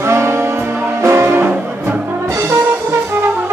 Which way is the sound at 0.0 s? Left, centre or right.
Right.